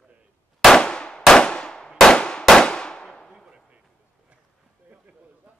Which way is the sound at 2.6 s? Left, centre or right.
Centre.